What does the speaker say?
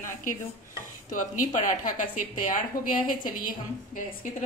बना के दो। तो अपनी पराठा का शेप तैयार हो गया है। चलिए हम गैस की तरफ।